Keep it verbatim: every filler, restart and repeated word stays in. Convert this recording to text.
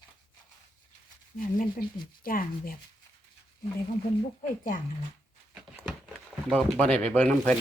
งานแม่นเพิ่นเป็นจ้างแบบจั่งใดของเพิ่นบ่เคยจ้างหั้นล่ะ บ่บ่ได้ไปเบิ่งน้ำเพิ่น